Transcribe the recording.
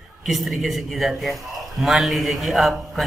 किस तरीके से की जाती है। मान लीजिए कि आप कहीं